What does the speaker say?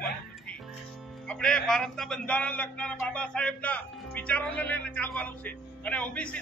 નથી. આપણે ભારતના બંધારણ લખનારા બાબા સાહેબના વિચારોને લઈને ચાલવાનું છે અને ઓબીસી.